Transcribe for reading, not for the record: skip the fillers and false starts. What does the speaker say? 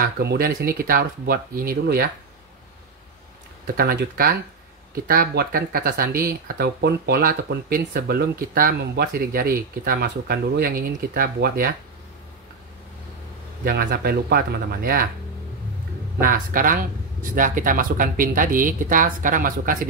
Kemudian di sini kita harus buat ini dulu ya. Tekan lanjutkan. Kita buatkan kata sandi ataupun pola ataupun PIN sebelum kita membuat sidik jari. Kita masukkan dulu yang ingin kita buat ya. Jangan sampai lupa teman-teman ya. Nah, sekarang sudah kita masukkan PIN tadi, kita sekarang masukkan sidik.